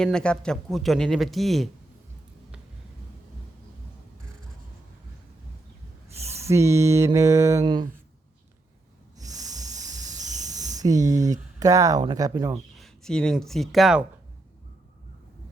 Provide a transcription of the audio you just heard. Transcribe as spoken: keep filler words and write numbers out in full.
นนะครับ จับคู่จอเน้นไปที่ สี่หนึ่ง สี่เก้านะครับพี่น้องสี่หนึ่งสี่เก้า